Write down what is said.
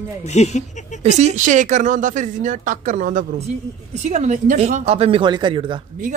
इसी शेक करना होंदा, फिर इसी इ'यां टक करना होंदा उप्परों। इसी करना होंदा इ'यां। आपे मिगी खोली करी ओड़गा।